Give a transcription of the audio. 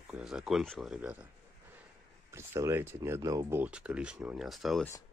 Я закончил, ребята. Представляете, ни одного болтика лишнего не осталось.